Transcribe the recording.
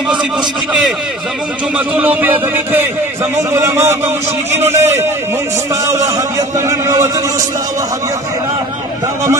پسې پوښتنې کوې، زمونږ جوماتونو بې ادبي کوې، زمونږ علماو ته مشرکینو نه، مونږ ستا وهابیت ته نن راوتلي یو، ستا وهابیت خلاف دغه.